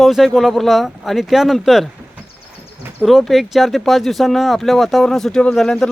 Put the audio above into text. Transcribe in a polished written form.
पाऊस आहे कोल्हापूरला आणि त्यानंतर रोप एक 4 ते 5 दिवसांना आपल्या वातावरणात सुटेबल झाल्यानंतर.